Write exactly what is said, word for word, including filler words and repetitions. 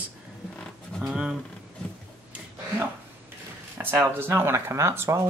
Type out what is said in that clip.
Um, no, that saddle does not want to come out, so I'll